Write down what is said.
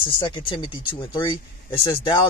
This is 2 Timothy 2:3. It says, Thou